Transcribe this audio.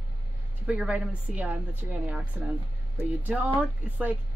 So you put your vitamin C on, that's your antioxidant, but you don't, it's like